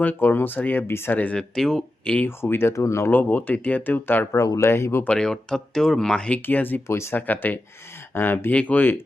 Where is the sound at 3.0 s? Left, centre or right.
Left.